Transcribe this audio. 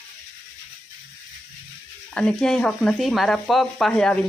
અને ક્યાંય હક નથી, મારા પગ પાસે આવીને.